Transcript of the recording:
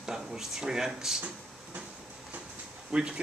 That was 3x, which